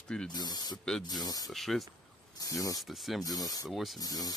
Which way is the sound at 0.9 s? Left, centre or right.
Centre.